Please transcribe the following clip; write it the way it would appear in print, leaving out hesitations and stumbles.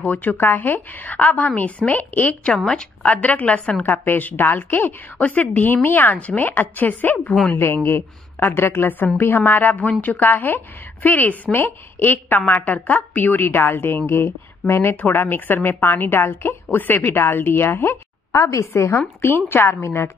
हो चुका है। अब हम इसमें 1 चम्मच अदरक लहसुन का पेस्ट डाल के उसे धीमी आंच में अच्छे से भून लेंगे। अदरक लहसुन भी हमारा भून चुका है। फिर इसमें 1 टमाटर का प्यूरी डाल देंगे। मैंने थोड़ा मिक्सर में पानी डाल के उसे भी डाल दिया है। अब इसे हम 3-4 मिनट।